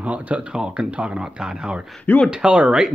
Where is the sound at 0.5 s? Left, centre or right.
Centre.